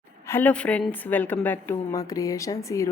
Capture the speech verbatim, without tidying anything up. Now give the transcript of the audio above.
Hello friends, welcome back to Uma Creations. ఈ.